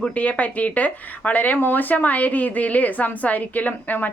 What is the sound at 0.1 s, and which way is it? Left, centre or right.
Speech, left.